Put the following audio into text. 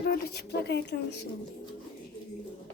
Böyle çıplak ayaklar nasıl oluyor?